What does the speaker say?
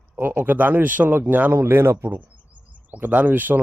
ఒక దాని విషయంలో జ్ఞానం లేనప్పుడు, ఒక దాని విషయంలో.